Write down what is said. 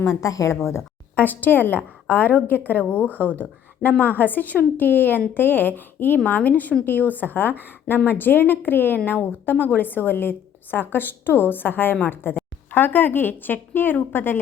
ಅಂತ ಹೇಳ್ಬೋದು. ಅಷ್ಟೇ ಅಲ್ಲ, ಆರೋಗ್ಯಕರವೂ ಹೌದು. ನಮ್ಮ ಹಸಿ ಶುಂಠಿಯಂತೆಯೇ ಈ ಮಾವಿನ ಶುಂಠಿಯೂ ಸಹ ನಮ್ಮ ಜೀರ್ಣಕ್ರಿಯೆಯನ್ನು ಉತ್ತಮಗೊಳಿಸುವಲ್ಲಿ ಸಾಕಷ್ಟು ಸಹಾಯ ಮಾಡ್ತದೆ. ಹಾಗಾಗಿ ಚಟ್ನಿಯ ರೂಪದಲ್ಲಿ.